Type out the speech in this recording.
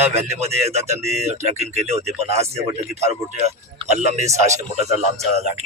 व्हॅलीमध्ये एकदा त्यांनी ट्रॅकिंग केली होती, पण आज ते म्हटलं की फार मोठे पल्ला मी 600 फुटाचा लांबचा गाठला.